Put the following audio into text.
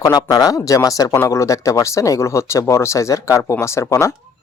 এখন আপনারা যে মাছের পোনাগুলো দেখতে পাচ্ছেন এগুলো হচ্ছে বড় সাইজের কার্পু মাছের পোনা।